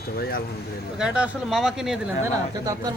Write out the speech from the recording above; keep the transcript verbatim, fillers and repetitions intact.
ভাই, আলহামদুলিল্লাহ। গাড়িটা আসলে মামাকে নিয়ে দিলেন, তাই না? যেহেতু আপনার।